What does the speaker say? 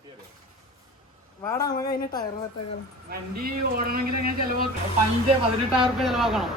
വാടാ, നമുക്ക് അതിന് ടയർ മാറ്റാം. വണ്ടി ഓടണമെങ്കിൽ എങ്ങനെ ചെലവാക്കണം? 5 18,000 റുപ്യ ചെലവാക്കണം.